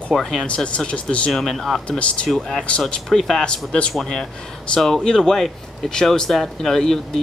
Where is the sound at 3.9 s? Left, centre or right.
Centre.